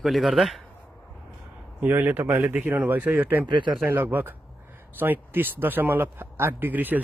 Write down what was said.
गर्दा यो अहिले तपाईँहरूले देखिरहनु भएको छ, यो टेम्परेचर चाहिँ लगभग 37.8 डिग्री।